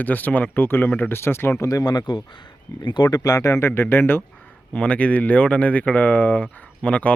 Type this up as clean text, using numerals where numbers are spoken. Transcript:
Just మనకు 2 kilometre డిస్టెన్స్లో ఉంటుంది. మనకు ఇంకోటి ప్లాట్ అంటే డెడ్ ఎండ్. మనకి ఇది లేఅవుట్ అనేది ఇక్కడ మనకు.